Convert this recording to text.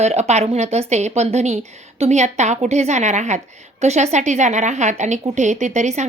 तर पारू म्हणत असते, पण धनी, तुम्ही आत्ता कुठे जाणार आहात, कशासाठी जाणार आहात आणि कुठे ते तरी सांगा.